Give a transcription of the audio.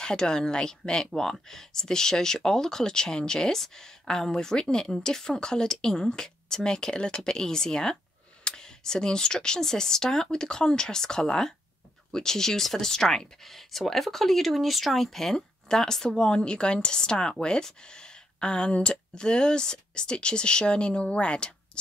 Head only, make one. So this shows you all the colour changes, and we've written it in different coloured ink to make it a little bit easier. So the instruction says start with the contrast colour, which is used for the stripe. So whatever colour you're doing your stripe in, that's the one you're going to start with. And those stitches are shown in red.